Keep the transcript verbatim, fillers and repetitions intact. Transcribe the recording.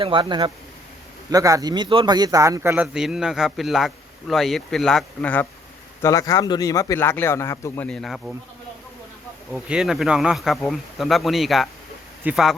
จังหวัดนะครับ แล้วก็ที่มีโซนภาคอีสานกาฬสินธุ์นะครับ เป็นหลักร้อยเอ็ดเป็นหลักนะครับสารคามเดี๋ยวนี้มาเป็นหลักแล้วนะครับ ทุกมื้อนี้นะครับ ผม โอเคนะพี่น้องเนาะครับผมสำหรับมื้อนี้ก็ สิฝาก